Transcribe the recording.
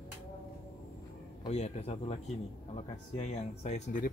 Oh iya, ada satu lagi nih alokasia yang saya sendiri